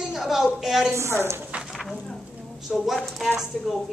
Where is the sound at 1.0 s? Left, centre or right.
Right.